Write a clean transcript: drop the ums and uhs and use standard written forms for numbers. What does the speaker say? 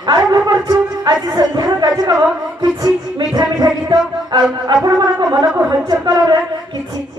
ଆରମ୍ଭ କରୁଛୁ ଆଜି ସନ୍ଧ୍ୟାର କାର୍ଯ୍ୟକ୍ରମ। କିଛି ମିଠା ମିଠା ଗୀତ ଆଉ ଆପଣମାନଙ୍କ ମନକୁ ହଲଚଲ କଲା ଭଳିଆ କିଛି।